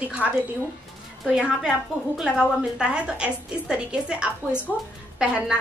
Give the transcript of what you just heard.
दिखा देती हूँ। तो यहाँ पे आपको हुक लगा हुआ मिलता है, तो इस तरीके से आपको इसको पहनना।